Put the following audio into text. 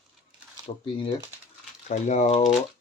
Topping dia. Kalau